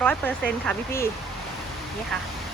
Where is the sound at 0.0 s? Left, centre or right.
Centre.